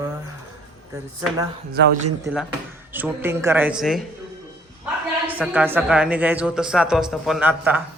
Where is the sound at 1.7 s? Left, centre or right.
Right.